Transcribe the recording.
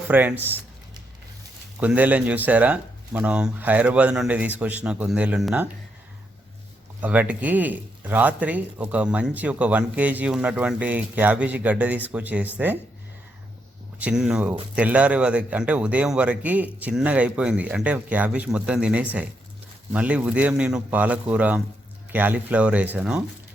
Friends, కుందేళ్ళని చూసారా? మనం హైదరాబాద్ నుండి తీసుకొచ్చిన కుందేలున్న వాటికి రాత్రి ఒక మంచి ఒక 1 kg ఉన్నటువంటి క్యాబేజీ గడ్డ తీసుకొచ్చి వేస్తే చిన్న తెల్లారి వరకు అంటే ఉదయం వరకు చిన్నగా అయిపోయింది. అంటే క్యాబేజ్ మొత్తం తినేసాయి. మళ్ళీ ఉదయం నేను పాలకూర, క్యాలీఫ్లవర్ వేసాను.